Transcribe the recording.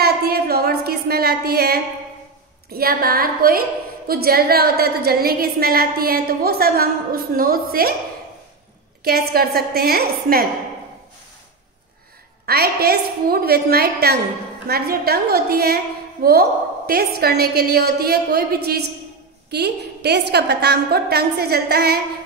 आती है, फ्लावर्स की स्मेल आती है, या बाहर कोई कुछ जल रहा होता है तो जलने की स्मेल आती है, तो वो सब हम उस नोज से कैच कर सकते हैं smell. I taste food with my tongue. हमारी जो टंग होती है वो टेस्ट करने के लिए होती है। कोई भी चीज़ की टेस्ट का पता हमको टंग से चलता है।